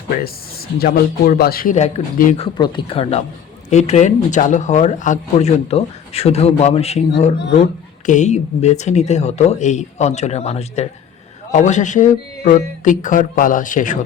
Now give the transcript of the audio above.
Express জামালপুরবাসীর এক দীর্ঘ প্রতীক্ষার নাম। এই ট্রেন চালু হওয়ার আগ পর্যন্ত শুধু ময়মনসিংহ রুটকেই বেছে নিতে হতো এই অঞ্চলের মানুষদের। অবশেষে প্রতীক্ষার পালা শেষ হলো।